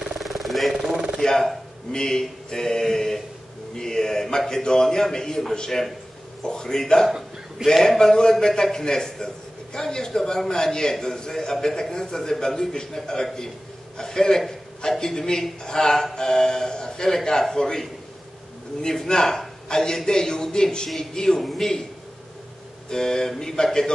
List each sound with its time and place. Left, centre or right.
0.2 s a sound: centre
1.2 s speech: centre
1.9 s a man's voice: centre
7.1 s a sound: centre
7.6 s a man's voice: centre
19.0 s a man's voice: centre
21.4 s a man's voice: centre
22.8 s a man's voice: centre